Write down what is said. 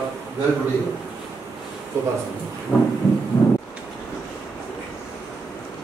Well today. Gopal Swami.